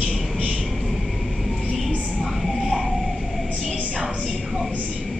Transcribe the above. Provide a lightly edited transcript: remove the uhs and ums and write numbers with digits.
Change. Please mind the gap. 请小心空隙。